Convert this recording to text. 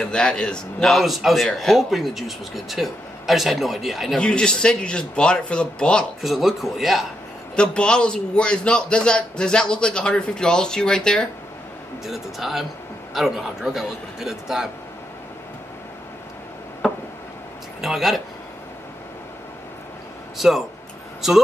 And that is not Well, I was hoping the juice was good too. I just had no idea. I never. You just said you just bought it for the bottle. Because it looked cool, yeah. The bottle's is not. Does that look like $150 to you right there? It did at the time. I don't know how drunk I was, but it did at the time. No, I got it. So.